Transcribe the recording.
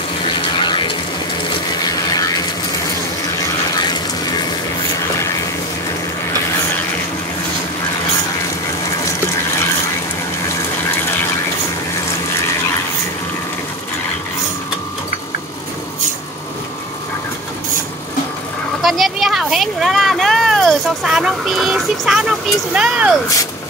Căn ꞌdệt ꞌviạk hảo ꞌhéng dú ꞌlạ ꞌnớ, song sam ꞌnọng ꞌpi, 10 20 ꞌnọng ꞌpi su ꞌnớ.